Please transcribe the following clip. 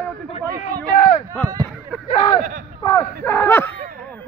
Ja!